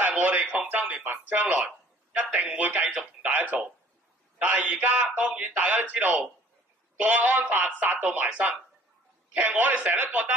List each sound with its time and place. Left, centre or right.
0.0 s a sound: right
1.0 s a man's voice: right
9.3 s speech: right